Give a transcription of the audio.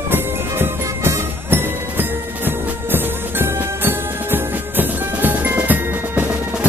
(no speech)